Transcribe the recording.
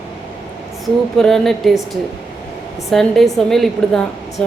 சூப்பரான taste. Sunday சமையல் இப்படி தான்.